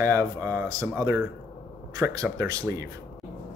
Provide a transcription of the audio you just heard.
Have some other tricks up their sleeve.